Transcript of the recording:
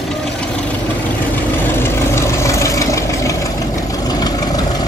(no speech)